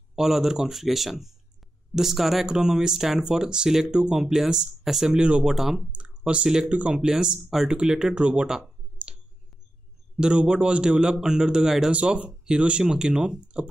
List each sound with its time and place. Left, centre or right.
0.1 s speech: centre
5.9 s speech: centre
10.2 s speech: centre
11.9 s speech: right